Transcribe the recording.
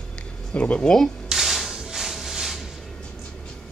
A little bit warm.